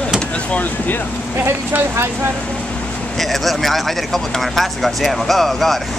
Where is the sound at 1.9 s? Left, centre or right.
Right.